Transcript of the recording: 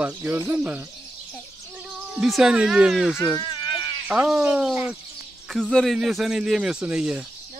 Gördün mü? Bir sen elleyemiyorsun. Aa, kızlar elliyor, sen elleyemiyorsun Ege.